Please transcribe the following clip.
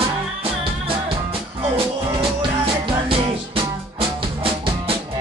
Oder etwa nicht?